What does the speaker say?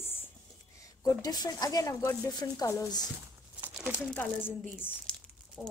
Got different, again I've got different colors in these.